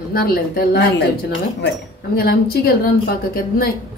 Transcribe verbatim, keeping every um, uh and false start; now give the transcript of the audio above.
नारलें तेल नारलें. घेवचें न्हय? वय. आमगेले आमची गेल रांदपाक केन्नाय.